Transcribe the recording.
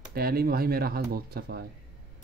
Tally में भाई मेरा हाथ बहुत सफा है।